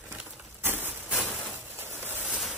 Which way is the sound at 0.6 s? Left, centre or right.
Right.